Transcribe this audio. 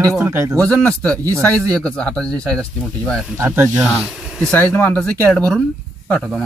नसतं ना काही तसं? वजन नसतं, ही साईज एकच, हाताची साईज असते मोठी बाया. हाताची, हा. ती साईज अंदाजे कॅरेट भरून पाठवतो.